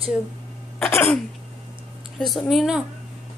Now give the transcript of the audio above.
YouTube, just let me know.